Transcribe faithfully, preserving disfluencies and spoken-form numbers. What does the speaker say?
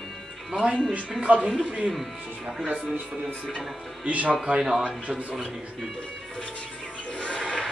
Nein, ich bin gerade hängen geblieben. Ich merke, dass du nicht vor dir ins Ziel komme. Ich habe keine Ahnung, ich habe das auch noch nie gespielt.